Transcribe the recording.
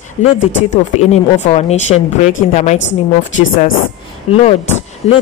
Let the teeth of the enemy of our nation break in the mighty name of Jesus. Lord, let